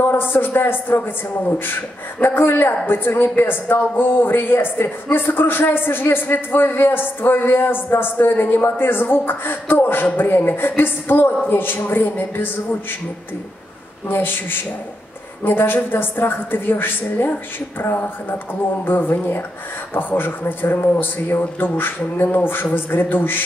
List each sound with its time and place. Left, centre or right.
0.0 s a woman's voice: left
14.0 s a woman's voice: left